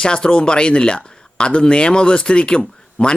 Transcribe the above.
ശാസ്ത്രവും പറയുന്നില്ല. അത് നിയമവ്യവസ്ഥിതിക്കും.